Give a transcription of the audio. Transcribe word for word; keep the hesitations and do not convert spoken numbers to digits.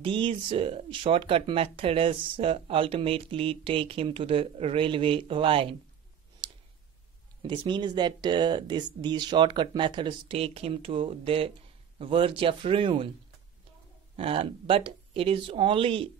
These uh, shortcut methods uh, ultimately take him to the railway line. This means that uh, this, these shortcut methods take him to the verge of ruin. Uh, but it is only